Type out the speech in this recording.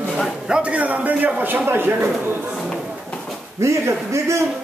რა თქმა უნდა, რამდენი ახლა შანტაჟი შექმნა. მიიღეთ იგი.